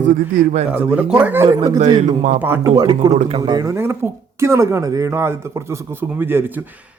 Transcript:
തീരുമാനിച്ചു. അതുപോലെ കുറേ കാര്യങ്ങളൊക്കെ ചെയ്യുന്നു. പാട്ട് പാടി കൊടുക്കുന്നു. രേണുവിനെ അങ്ങനെ പൊക്കി നടക്കുകയാണ്. രേണു ആദ്യത്തെ കുറച്ച് ദിവസമൊക്കെ സുഖം വിചാരിച്ചു.